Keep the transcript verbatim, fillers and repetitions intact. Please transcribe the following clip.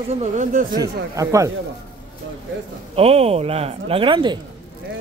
Me vendes Sí. esa? ¿A cuál? Esta. Oh, la, la grande.